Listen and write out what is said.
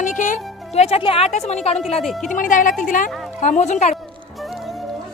निखिल, तू याच्यातले आठच मणी काढून तिला दे. किती मणी द्यावे लागतील तिला? हा, मोजून काढ.